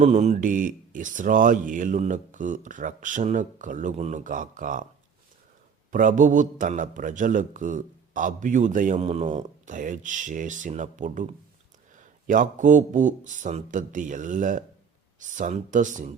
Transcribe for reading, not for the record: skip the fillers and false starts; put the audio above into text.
నుండి ఇశ్రాయేలునకు రక్షణ కలుగునుగాక. ప్రభువు తన ప్రజలకు అభ్యుదయమును దయచేసినప్పుడు యాకోబు సంతతి ఎల్ల సంతసించును.